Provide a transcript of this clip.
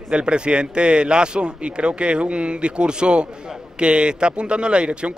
Del presidente Lasso, y creo que es un discurso que está apuntando en la dirección.